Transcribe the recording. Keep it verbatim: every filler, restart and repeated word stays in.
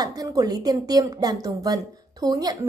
Bạn thân của Lý Tiêm Tiêm, Đàm Tùng Vận, thú nhận.